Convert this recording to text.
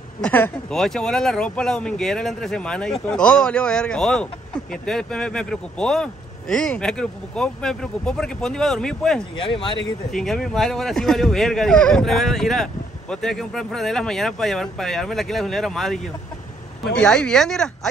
Todo hecho bola la ropa, la dominguera, la entre semana y todo. Todo valió verga. Todo. Y entonces me preocupó. ¿Sí? Me preocupó porque ¿por dónde iba a dormir, pues? Chingué a mi madre, dijiste. Chingué a mi madre, ahora sí valió verga. Dije, otra vez, mira, voy a tener que comprar franelas mañana para llevármela aquí a la gasolinera más, dije. Y ahí viene, mira.